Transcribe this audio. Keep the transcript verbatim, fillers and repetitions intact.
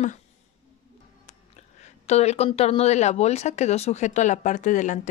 Todo el contorno de la bolsa quedó sujeto a la parte delantera.